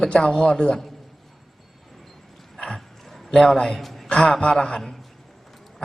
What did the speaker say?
พระเจ้าห่อเลือด แล้วอะไรฆ่าพระอรหันต์